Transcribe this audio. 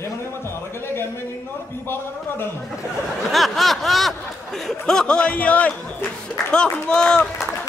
එහෙම නෙමෙයි මචං, අරගලේ ගැම්මෙන් ඉන්න ඕනේ, පිහි පාර ගන්නකොට අඩන්න ඕනේ. ඔයි ඔයි අම්මෝ.